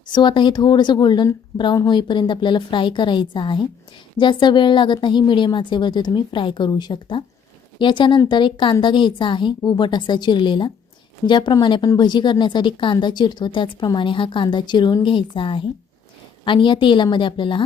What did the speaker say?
So आता हे थोडंसं गोल्डन ब्राऊन होईपर्यंत आपल्याला फ्राय करायचं आहे. जास्त वेळ लागत नाही, मीडियम आचेवरती तुम्ही फ्राय करू शकता. याच्यानंतर एक कांदा घ्यायचा आहे उभट असा चिरलेला. ज्याप्रमाणे आपण भजी करण्यासाठी कांदा चिरतो त्याचप्रमाणे हा कांदा चिरून घ्यायचा आहे आणि या तेलामध्ये आपल्याला हा